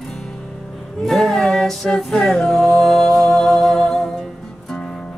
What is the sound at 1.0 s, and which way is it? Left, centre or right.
Music, centre.